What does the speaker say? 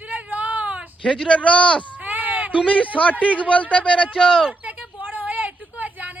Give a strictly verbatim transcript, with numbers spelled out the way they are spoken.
রস। খেজুরের রস। হ্যাঁ। তুমি সঠিক বলতে পেরেছো। থেকে বড় হয়ে এটুকু জানে।